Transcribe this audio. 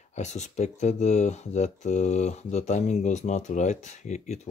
I suspected that the timing was not right. It